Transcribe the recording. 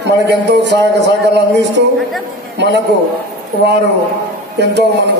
మనకెంతో సహాయక సహకారాలు అందిస్తూ మనకు వారు ఎంతో మనకు.